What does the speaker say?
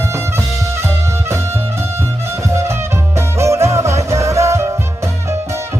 Una mañana.